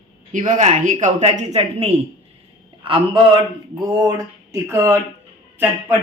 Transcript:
ही बघा, ही कवठाची चटणी, आंबट, गोड, तिखट, चटपट.